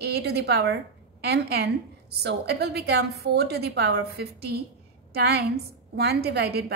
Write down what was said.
A to the power mn. So it will become 4 to the power 50 times 1 divided by